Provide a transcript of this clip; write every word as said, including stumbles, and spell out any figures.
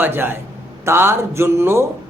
যায়, তার জন্য।